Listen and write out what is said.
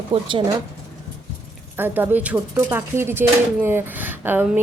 পড়ছে না। তবে ছোট্ট পাখির যে।